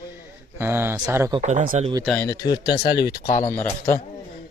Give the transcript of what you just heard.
Ha, сороковка dan sal o'tadi, endi 4dan sal o'tib qalinroqda.